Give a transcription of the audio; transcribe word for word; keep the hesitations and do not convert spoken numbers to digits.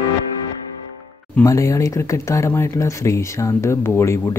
Malayali cricket താരമായിട്ടുള്ള Sreesanth Bollywood.